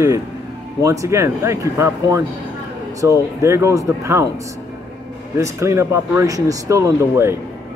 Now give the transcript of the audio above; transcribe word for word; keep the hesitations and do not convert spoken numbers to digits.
Once again, thank you, Popcorn. So there goes the pounce. This cleanup operation is still underway.